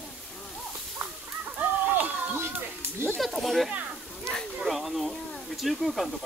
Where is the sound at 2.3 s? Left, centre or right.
Right.